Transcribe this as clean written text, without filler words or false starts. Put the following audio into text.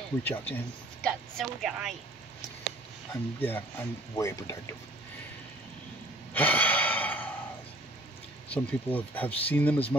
Reach out to him. That's so giant. I'm way protective. Some people have seen them as much.